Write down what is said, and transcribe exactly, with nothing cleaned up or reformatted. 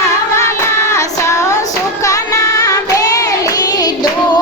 વાલા સૌ સુખના બેલી.